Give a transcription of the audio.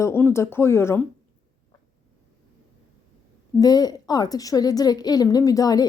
Unu da koyuyorum. Ve artık şöyle direkt elimle müdahale